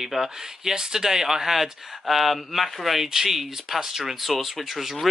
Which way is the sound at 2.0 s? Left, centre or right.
Centre.